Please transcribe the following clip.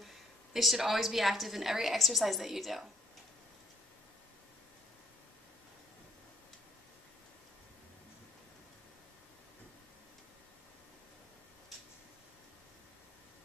They should always be active in every exercise that you do.